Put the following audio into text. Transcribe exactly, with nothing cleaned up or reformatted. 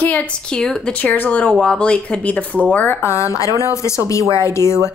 Okay, it's cute. The chair's a little wobbly. It could be the floor. Um, I don't know if this will be where I do